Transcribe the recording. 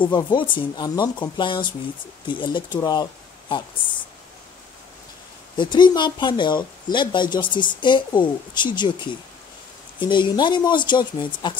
Overvoting and non-compliance with the Electoral Act. The three-man panel, led by Justice A.O. Chijioke, in a unanimous judgment.